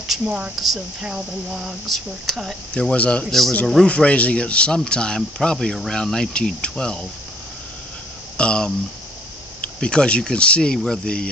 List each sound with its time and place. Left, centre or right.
0.6 s speech: centre
2.7 s speech: centre
3.3 s speech: centre
8.4 s speech: centre
9.8 s speech: centre